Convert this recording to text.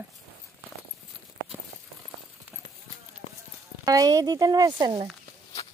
এই দিতেন পারছেন না।